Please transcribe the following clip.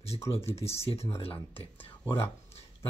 Versículo 17 en adelante. Ahora,